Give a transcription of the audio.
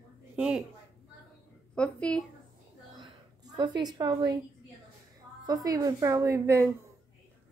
Fluffy would probably been.